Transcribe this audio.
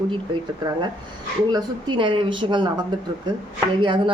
கூட்டிகிட்டு போயிட்டுருக்குறாங்க. உங்களை சுற்றி நிறைய விஷயங்கள் நடந்துகிட்ருக்கு. மேபி அதனால.